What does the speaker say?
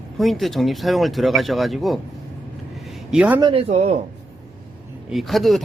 포인트 적립 사용을 들어가셔가지고 이 화면에서 이 카드.